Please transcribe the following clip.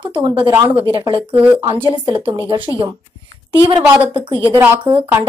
49 ராணுவ வீரர்களுக்கு அஞ்சலி செலுத்தும் நிகழ்ச்சியும் தீவிரவாதத்துக்கு எதிராக கண்டன.